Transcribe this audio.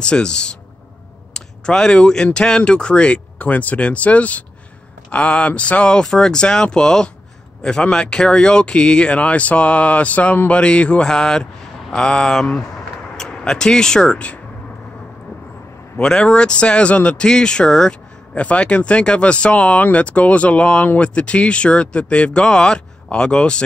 Try to intend to create coincidences. So, for example, if I'm at karaoke and I saw somebody who had a t-shirt, whatever it says on the t-shirt, if I can think of a song that goes along with the t-shirt that they've got, I'll go sing.